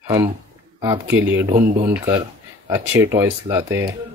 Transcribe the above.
हम आपके लिए ढूंढ ढूंढ कर अच्छे टॉयज़ लाते हैं।